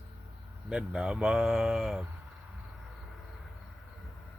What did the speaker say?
แน่นหนามาก